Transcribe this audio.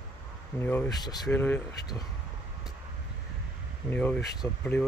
Ni ovi što sviraju, ni ovi što plivaju.